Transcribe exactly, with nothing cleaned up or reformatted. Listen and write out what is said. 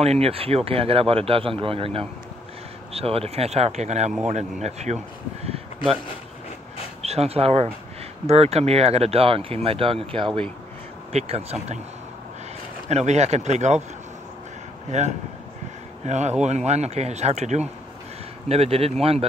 Only a few, okay, I got about a dozen growing right now. So the chances are, okay, I'm gonna have more than a few. But sunflower, bird come here, I got a dog, okay, my dog, okay, I always pick on something. And over here I can play golf. Yeah. You know, a hole in one, okay, it's hard to do. Never did it in one, but.